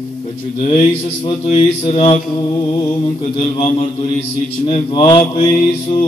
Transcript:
Căci iudeii se sfătuiseră acum încât îl va mărturisi cineva pe Iisus.